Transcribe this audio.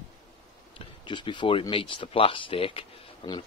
Just before it meets the plastic, I'm going to